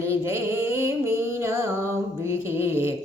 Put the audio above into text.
Meenambike.